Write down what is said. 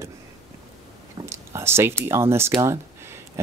Safety on this gun.